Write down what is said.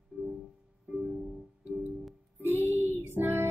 These nights.